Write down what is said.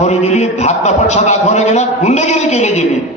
दाखवली गेली, धाकदपटशा दाखवल्या गेल्या, गुंडगिरी केली गेली.